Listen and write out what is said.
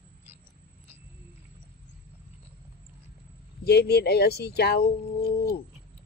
យាយមានអីឲ្យស៊ីចៅ?